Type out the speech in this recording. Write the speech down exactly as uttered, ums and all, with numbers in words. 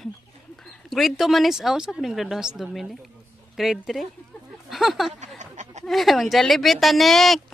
Grade two man is, oh, sa ning grade Dominic. Grade three. Mang Jollibee tanek.